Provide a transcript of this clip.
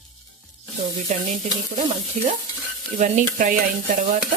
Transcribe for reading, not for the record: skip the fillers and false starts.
So వీటన్నింటినీ కూడా మంచిగా ఇవన్నీ ఫ్రై అయిన తర్వాత.